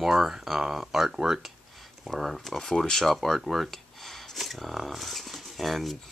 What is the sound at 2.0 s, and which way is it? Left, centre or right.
Speech, centre.